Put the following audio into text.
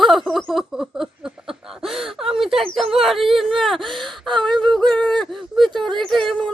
আমি থাকতে পারি না, আমি বুকের ভিতরে কেমন।